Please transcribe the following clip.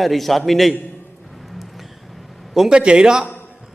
Resort mini. Cũng cái chị đó.